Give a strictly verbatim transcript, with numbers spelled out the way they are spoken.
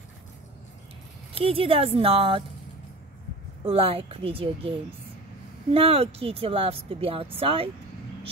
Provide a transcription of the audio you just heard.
Kitty does not like video games. Now Kitty loves to be outside.